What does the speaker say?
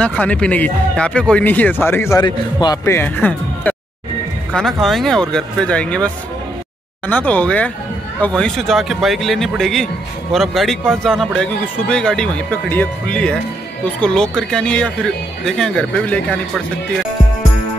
खाने पीने की। यहाँ पे कोई नहीं है, सारे के सारे वहाँ पे हैं। खाना खाएंगे और घर पे जाएंगे बस। खाना तो हो गया है, अब वहीं से जाके बाइक लेनी पड़ेगी और अब गाड़ी के पास जाना पड़ेगा क्योंकि सुबह गाड़ी वहीं पे खड़ी है, खुली है, तो उसको लॉक करके आनी है या फिर देखें घर पे भी लेके आनी पड़ सकती है।